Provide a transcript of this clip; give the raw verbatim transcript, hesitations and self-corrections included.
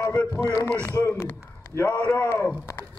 İcabet buyurmuştun. Ya Rab.